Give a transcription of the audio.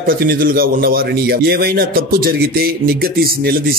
ప్రతినిధులుగా ఉన్నవారిని ఏవైనా తప్పు జరిగితే నిగ్గతీసి నిలదీసి.